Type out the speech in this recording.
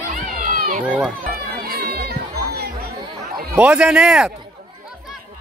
Boa. Boa, Zé Neto.